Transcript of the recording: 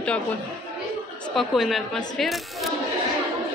Так вот, спокойная атмосфера.